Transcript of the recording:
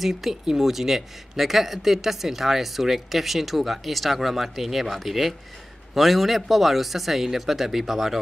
သင့် emoji နဲ့နားကပ်အသစ်တပ်ဆင်ထားတဲ့ဆိုတဲ့ caption ထိုးက Instagram မှာတင်ခဲ့ပါသေးတယ်။မော်ရင်ဟိုနဲ့ပေါ့ပါတို့ဆက်ဆံရေးနဲ့ပတ်သက်ပြီးဘာဘာတော့